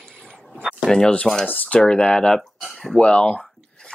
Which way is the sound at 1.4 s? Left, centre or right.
Left.